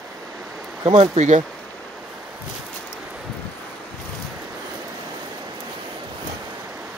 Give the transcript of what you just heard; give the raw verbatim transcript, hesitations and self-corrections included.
Come on, Frigga.